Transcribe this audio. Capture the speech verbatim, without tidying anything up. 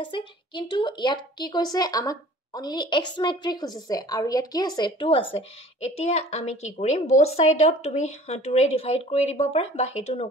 আছে। কিন্তু ইয়াত কি কৈছে আমাক? Only x metric খুজিছে আৰু ইয়াত কি আছে? টু আছে। এতিয়া আমি কি কৰিম? ব'থ ছাইডত তুমি টুৰে ডিভাইড কৰি দিব পাৰা বা সেইটো।